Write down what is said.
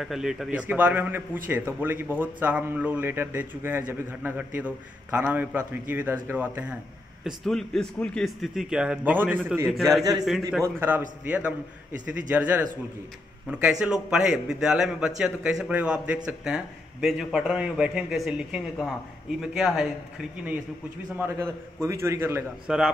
का लेटर इसके बारे में हमने पूछे तो बोले कि बहुत सा हम लोग लेटर दे चुके हैं, जब भी घटना घटती है तो थाना में प्राथमिकी भी दर्ज करवाते हैं। स्कूल की स्थिति क्या है? बहुत स्थिति है जर्जर स्थिति, बहुत खराब स्थिति है, एकदम स्थिति जर्जर है स्कूल की। उन कैसे लोग पढ़े, विद्यालय में बच्चे हैं तो कैसे पढ़े वो आप देख सकते हैं। बेंच में पढ़ रहे हैं, बैठेंगे कैसे, लिखेंगे कहाँ, इसमें क्या है, खिड़की नहीं है, इसमें कुछ भी सामान रखा तो कोई भी चोरी कर लेगा। सर।